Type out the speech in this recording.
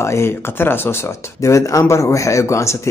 Ayay khatar ah soo socoto. Dabadeed Amber waxa ay go'aansatay.